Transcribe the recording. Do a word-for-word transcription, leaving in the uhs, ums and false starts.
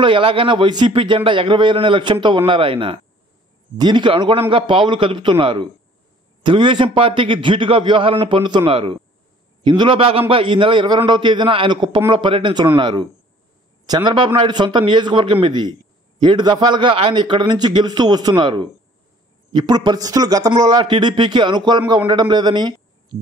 ఎలాగైనా వైసీపీ జెండా ఎగరవేయాలనే లక్ష్యంతో ఉన్నారాయన. దీనికి అనుగుణంగా పావులు కదుపుతున్నారు. తెలుగుదేశం పార్టీకి ధీటుగా వ్యూహాలను పన్నుతున్నారు. ఇందులో భాగంగా ఈ నెల ఇరవై రెండవ తేదీన ఆయన కుప్పంలో పర్యటించనున్నారు. చంద్రబాబు నాయుడు సొంత నియోజకవర్గం ఇది. ఏడు దఫాలుగా ఆయన ఇక్కడి నుంచి గెలుస్తూ వస్తున్నారు. ఇప్పుడు పరిస్థితులు గతంలోలా టీడీపీకి అనుకూలంగా ఉండడం లేదని,